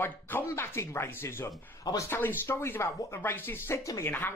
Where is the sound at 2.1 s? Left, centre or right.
Left.